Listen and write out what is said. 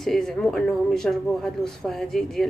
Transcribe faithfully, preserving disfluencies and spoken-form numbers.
يزعموا انهم يجربوا هاد الوصفة هذه ديال.